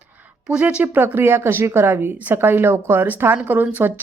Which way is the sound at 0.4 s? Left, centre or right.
Centre.